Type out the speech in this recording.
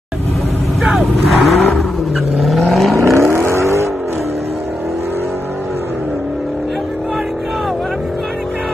Go! Everybody go! Everybody go!